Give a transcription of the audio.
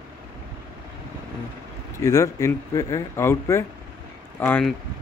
इधर इन पे, आउट पे, एंड।